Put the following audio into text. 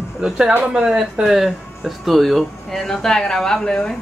Luche, háblame de este estudio. No está grabable hoy.